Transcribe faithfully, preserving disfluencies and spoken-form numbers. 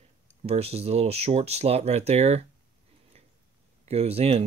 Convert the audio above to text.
versus the little short slot right there goes in.